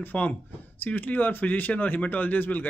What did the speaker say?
Form. So usually your physician or hematologist will